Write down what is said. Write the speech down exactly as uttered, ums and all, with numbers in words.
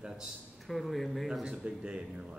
That's totally amazing. That was a big day in your life.